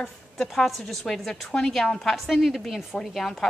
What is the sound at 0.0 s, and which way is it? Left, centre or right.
A woman's voice, centre.